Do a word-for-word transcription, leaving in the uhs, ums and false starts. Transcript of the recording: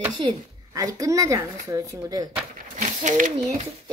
대신 아직 끝나지 않았어요, 친구들. 자, 세은이의 숙제.